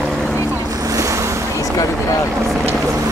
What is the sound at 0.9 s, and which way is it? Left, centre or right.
Waves, right.